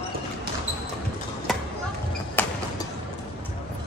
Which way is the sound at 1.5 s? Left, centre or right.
Centre.